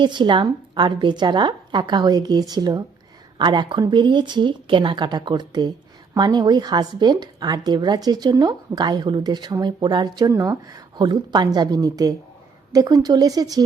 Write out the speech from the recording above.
গিয়েছিলাম আর বেচারা একা হয়ে গিয়েছিল। আর এখন বেরিয়েছি কেনাকাটা করতে, মানে ওই হাজবেন্ড আর দেবরাজের জন্য গায়ে হলুদের সময় পরার জন্য হলুদ পাঞ্জাবি নিতে। দেখুন চলে এসেছি।